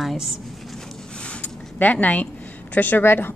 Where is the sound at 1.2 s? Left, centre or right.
Left.